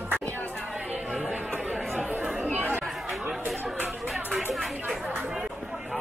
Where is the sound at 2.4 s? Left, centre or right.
Right.